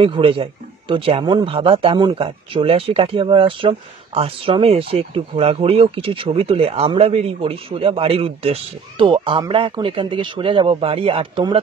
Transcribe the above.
ঘুরে যাই। তো যেমন ভাবা তেমন কাজ, চলে আসি কাঠিয়াবাড় আশ্রম। আশ্রমে এসে একটু ঘোরাঘুরি ও কিছু ছবি তুলে আমরা বেরিয়ে পড়ি সোজা বাড়ির উদ্দেশ্যে। তো আমরা এখন এখান থেকে সোজা যাব বাড়ি। আর তোমরা